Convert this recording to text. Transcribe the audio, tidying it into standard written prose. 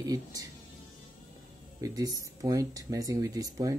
It with this point matching with this point.